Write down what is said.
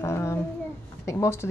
I think most of